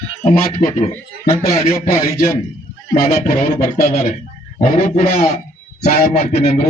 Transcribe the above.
ಮಾತು ಕೊಟ್ರು. ನಂತರ ಅಡಿಯಪ್ಪ ಹರಿಜನ್ ಮಾದಾಪುರ ಅವರು ಬರ್ತಾ ಇದ್ದಾರೆ, ಅವರು ಕೂಡ ಸಹಾಯ ಮಾಡ್ತೀನಿ ಅಂದ್ರು.